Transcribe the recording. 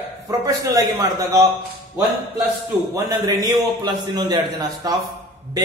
Professional ಆಗಿ ಮಾಡಿದಾಗ 1 + 2, 1 ಅಂದ್ರೆ ನೀವು ಪ್ಲಸ್ ಇನ್ನೊಂದ್ ಎರಡು ಜನ ಸ್ಟಾಫ್.